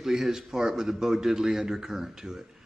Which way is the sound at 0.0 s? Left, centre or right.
Centre.